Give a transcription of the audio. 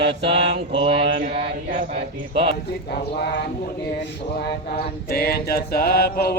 Saṅgho ñāyapaṭipanno jitavā munindo tantejasā bhavatu.